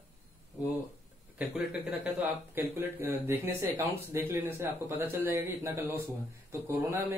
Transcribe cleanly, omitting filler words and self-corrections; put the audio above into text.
वो कैलकुलेट करके रखा है, तो आप कैलकुलेट देखने से, अकाउंट्स देख लेने से आपको पता चल जाएगा कि इतना का लॉस हुआ। तो कोरोना में।